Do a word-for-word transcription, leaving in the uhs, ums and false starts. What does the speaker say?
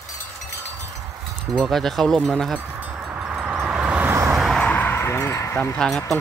วัวก็จะเข้าร่มแล้วนะครับ เลี้ยงตามทางครับต้อง